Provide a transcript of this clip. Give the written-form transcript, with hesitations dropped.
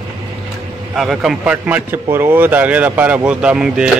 هغه کم پټ مټ چې پوره و، د هغې دپاره به اوس دا موږ د.